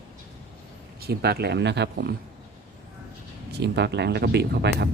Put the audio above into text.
คีมปากแหลมนะครับผม คีมปากแหลมแล้วก็บีบเข้าไปครับ